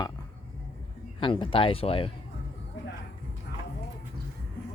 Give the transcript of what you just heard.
หั่งกระต่ายสวย